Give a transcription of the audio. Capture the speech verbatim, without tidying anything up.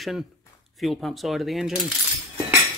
Fuel pump side of the engine.